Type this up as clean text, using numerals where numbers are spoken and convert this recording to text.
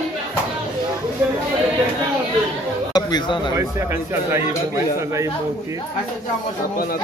Président na Akanisi aza ye moko, aza ye moko te.